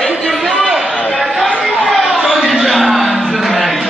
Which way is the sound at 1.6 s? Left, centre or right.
Centre.